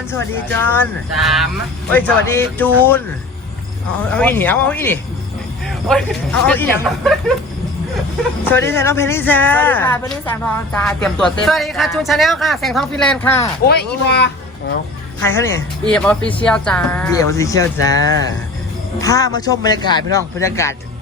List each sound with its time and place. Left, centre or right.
0.6 s speech: centre
4.1 s speech: centre
8.4 s a man's voice: centre
13.7 s speech: left
15.2 s a man's voice: centre